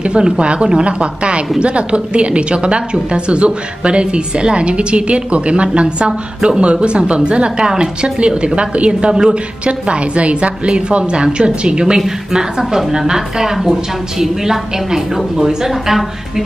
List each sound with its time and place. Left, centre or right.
0.0 s a woman's voice: right; by 16.4 s centre